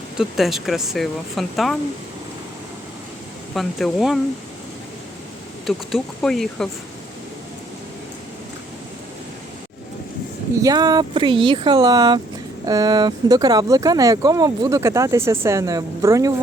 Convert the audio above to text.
Тут теж красиво. Фонтан, пантеон, тук-тук поїхав. Я приїхала до кораблика, на якому буду кататися Сеною.